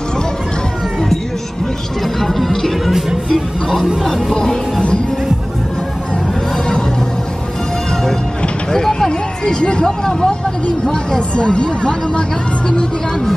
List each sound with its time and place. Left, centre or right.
2.1 s music: centre
4.0 s music: centre
8.7 s a sound: centre
9.6 s speech: left
9.8 s speech: centre
10.9 s speech: left